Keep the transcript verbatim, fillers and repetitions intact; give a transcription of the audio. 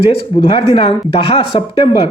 म्हणजेच बुधवार दिनांक दहा सप्टेंबर.